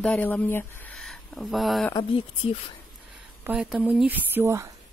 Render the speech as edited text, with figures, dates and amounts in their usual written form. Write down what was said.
Ударила мне в объектив, поэтому не все.